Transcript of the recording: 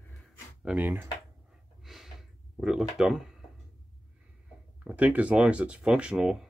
I mean, would it look dumb? I think as long as it's functional,